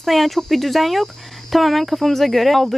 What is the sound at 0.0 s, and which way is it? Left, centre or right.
Speech, centre.